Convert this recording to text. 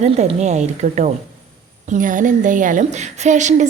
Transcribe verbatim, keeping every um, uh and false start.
തന്നെയായിരിക്കും കേട്ടോ. ഞാൻ എന്തായാലും ഫാഷൻ.